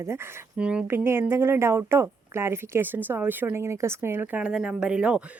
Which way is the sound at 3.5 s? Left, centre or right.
Right.